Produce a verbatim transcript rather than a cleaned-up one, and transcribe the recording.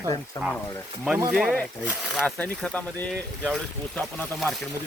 समान वाढ आहे. म्हणजे रासायनिक खतामध्ये ज्यावेळेस ऊस आपण आता मार्केटमध्ये.